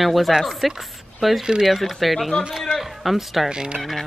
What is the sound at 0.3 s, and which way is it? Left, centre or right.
Speech, centre.